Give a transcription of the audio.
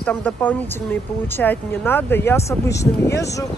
Там дополнительные получать не надо. Я с обычным езжу.